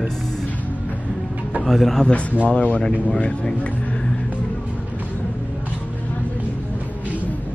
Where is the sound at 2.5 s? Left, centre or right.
Left.